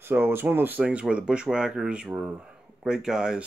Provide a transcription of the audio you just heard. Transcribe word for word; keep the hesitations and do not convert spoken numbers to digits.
So it's one of those things where the Bushwhackers were great guys.